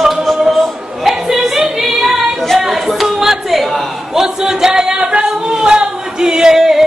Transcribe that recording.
Enti me nua gyae su wate, wo so gyae awerɛhoɔ a wodie.